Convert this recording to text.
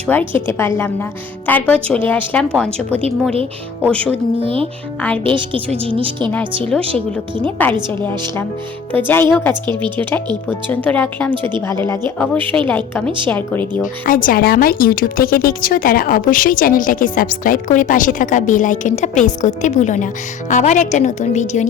আর খেতে পারলাম না। তারপর চলে আসলাম পঞ্চপ্রদীপ মোড়ে ওষুধ নিয়ে, আর বেশ কিছু জিনিস কেনার ছিল, সেগুলো কিনে বাড়ি চলে আসলাম। তো যাই হোক, আজকের ভিডিওটা এই পর্যন্ত রাখলাম। যদি ভালো লাগে অবশ্যই like, comment, share করে দিও। আর যারা আমার ইউটিউব থেকে দেখছো তারা অবশ্যই চ্যানেলটাকে সাবস্ক্রাইব করে পাশে থাকা বেল আইকনটা প্রেস করতে ভুলো না। আবার একটা নতুন ভিডিও।